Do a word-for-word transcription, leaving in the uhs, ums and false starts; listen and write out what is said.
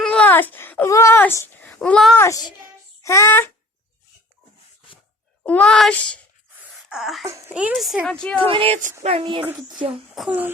Ulaş, Ulaş, Ulaş. Ha? Ulaş. İyi misin? Acıyor. Kamerayı tut, ben bir yere gidiyorum. Kolum.